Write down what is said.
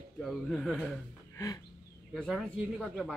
Jauh. Biasanya sini kok tiap.